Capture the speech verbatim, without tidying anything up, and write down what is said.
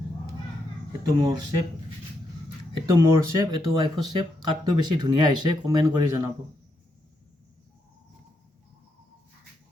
এইটো মোৰ শ্বেপ, এইটো মোৰ শ্বেপ, এইটো ৱাইফৰ শ্বেপ। কাৰটো বেছি ধুনীয়া হৈছে কমেণ্ট কৰি জনাব।